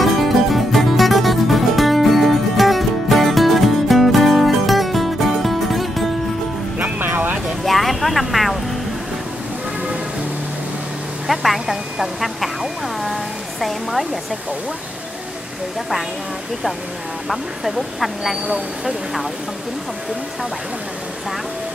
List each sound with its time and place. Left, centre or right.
0.0 s music: centre
6.8 s music: right
7.6 s vehicle: centre
11.2 s vehicle: centre
13.0 s a sound: centre
17.3 s speech: centre